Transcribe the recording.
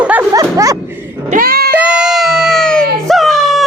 10.